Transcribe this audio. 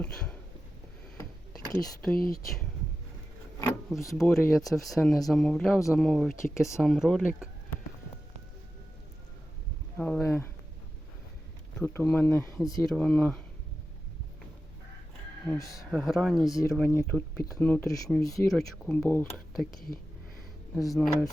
Тут такий стоїть. В зборі я це все не замовляв, замовив тільки сам ролик. Але тут у мене зірвано, ось грані зірвані, тут під внутрішню зірочку болт такий. Не знаю.